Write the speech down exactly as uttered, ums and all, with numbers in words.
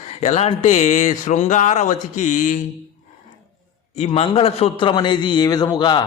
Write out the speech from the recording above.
ఎలా అంటే శృంగారవతికి ఈ మంగళసూత్రం అనేది ఏ విధముగా.